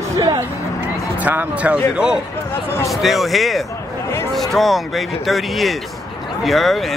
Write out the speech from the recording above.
Time tells it all. We're still here. Strong, baby, 30 years. You heard?